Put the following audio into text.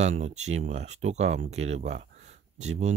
のチームは一皮むければ自分。